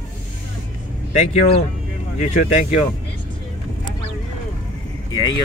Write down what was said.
Thank you. You too, thank you. Y ahí.